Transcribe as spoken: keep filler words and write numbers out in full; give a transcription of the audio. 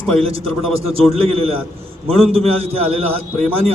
पहिल्या चित्रपटापासून जोडले गेलेले आहात, म्हणून तुम्ही आज इथे आलेला आहात प्रेमाने.